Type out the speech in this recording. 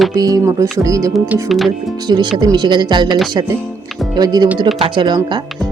Copy, মটরশুঁটি দেখুন কি সুন্দর খিচুড়ির সাথে মিশে গেছে চাল ডালের সাথে। এবার দিয়ে দেবো দুটো কাঁচা লঙ্কা।